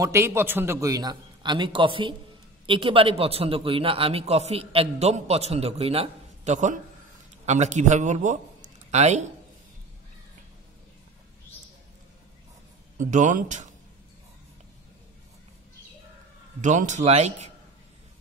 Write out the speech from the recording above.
মোটেই পছন্দ করি না, আমি কফি একেবারে পছন্দ করি না, আমি কফি একদম পছন্দ করি না, তখন আমরা কিভাবে বলবো? I don't like.